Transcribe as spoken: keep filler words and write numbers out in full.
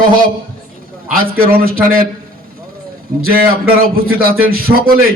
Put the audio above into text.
সহ আজকের অনুষ্ঠানের যে আপনারা উপস্থিত আছেন সকলেই।